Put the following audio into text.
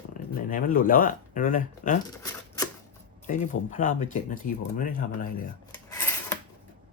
ไหนๆมันหลุดแล้วอะรู้นะนะ ไอ้นี่ผมพลาดไป7 นาทีผมไม่ได้ทำอะไรเลยอะ